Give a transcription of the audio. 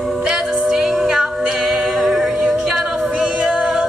There's a sting out there you cannot feel.